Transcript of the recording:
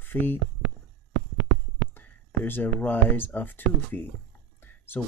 Feet. There's a rise of 2 feet. So